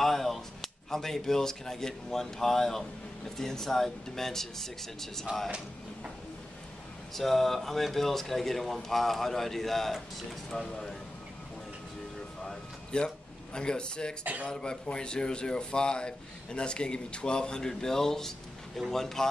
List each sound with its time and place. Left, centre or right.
0.0 s a man's voice: centre
7.2 s a man's voice: centre
12.4 s a sound: centre
14.2 s speech: right
14.5 s a man's voice: centre